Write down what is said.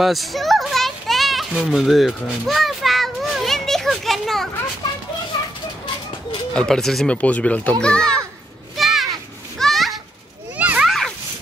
Más. ¡Súbete! No me dejan. Por favor. ¿Quién dijo que no? Al parecer sí me puedo subir al tumbling.